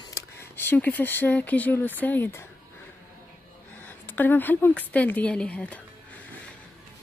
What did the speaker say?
شتي كيفاش كيجيو له سايد، تقريبا بحال بونكستيل ديالي هذا.